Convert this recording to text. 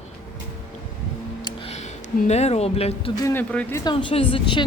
Не роблять. Туди не пройти, там щось зачинено.